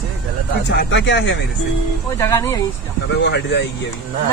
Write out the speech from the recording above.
तू चाहता क्या है मेरे से? वो जगह नहीं है इसका। अबे वो हट जाएगी अभी।